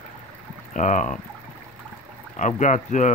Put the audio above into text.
I've got